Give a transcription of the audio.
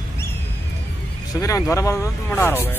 सवेरे में दोबारा मुड़ा हो गए।